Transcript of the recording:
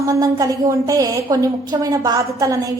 సంబంధం కలిగి ఉంటే కొన్ని ముఖ్యమైన బాధ్యతలు అనేవి.